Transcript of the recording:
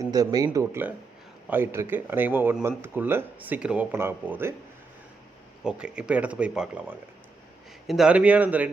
இந்த மெயின் ரோட்டில் ஆகிட்டுருக்கு. அநேகமாக 1 மந்த்துக்குள்ளே சீக்கிரம் ஓப்பன் ஆக போகுது. ஓகே, இப்போ இடத்த போய் பார்க்கலாம் வாங்க. இந்த அருமையான இந்த 2